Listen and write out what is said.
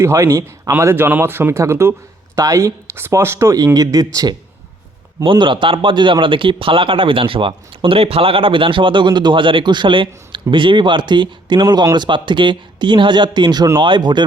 হয়নি, আমাদের জনমত সমীক্ষা কিন্তু তাই স্পষ্ট ইঙ্গিত দিচ্ছে। বন্ধুরা, তারপর যদি আমরা দেখি ফালাকাটা বিধানসভা। বন্ধুরা, এই ফালাকাটা বিধানসভাতেও কিন্তু 2021 সালে বিজেপি প্রার্থী তৃণমূল কংগ্রেস প্রার্থীকে 3309 ভোটের।